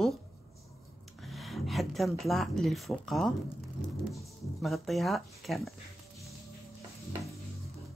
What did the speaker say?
حتى نطلع للفوقه نغطيها كامل.